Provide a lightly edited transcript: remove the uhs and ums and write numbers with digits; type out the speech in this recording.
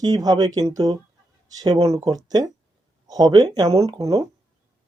কিভাবে কিন্তু সেবন করতে হবে এমন কোনো।